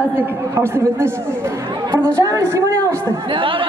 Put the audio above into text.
Празник още веднъж. Продължаваме ли, ще има ли още?